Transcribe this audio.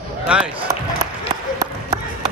Nice.